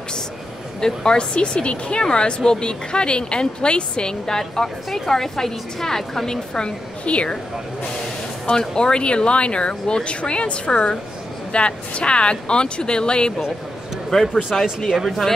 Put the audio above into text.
Our CCD cameras will be cutting and placing that fake RFID tag coming from here on already a liner, will transfer that tag onto the label. Very precisely every time?